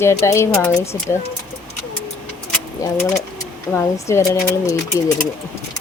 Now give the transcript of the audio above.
ചേട്ടായി വാങ്ങിച്ചിട്ട് ഞങ്ങൾ വാങ്ങിച്ചിട്ട് വരാൻ ഞങ്ങൾ വെയിറ്റ് ചെയ്തിരുന്നു.